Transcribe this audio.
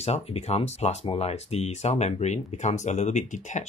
It becomes plasmolyzed. The cell membrane becomes a little bit detached.